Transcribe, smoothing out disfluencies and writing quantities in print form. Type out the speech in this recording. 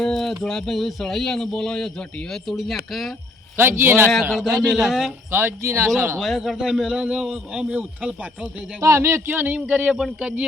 ધોળાભાઈ એ સળાઈ અને બોલો, એ ઝટી હોય તોડી નાખે. કજી ના સળાય. ભોયા કરતા મેલે. કજી ના સળાય. બોલો, ભોયા કરતા મેલે ને આમ એ ઉથલ પાથલ થઈ જાય. તો અમે કયો ને એમ કરીએ પણ કદી.